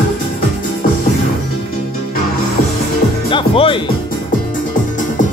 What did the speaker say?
Já foi!